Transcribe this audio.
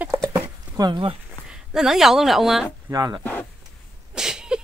快快！那能摇动了吗？压了。